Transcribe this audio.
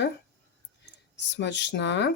Смачна.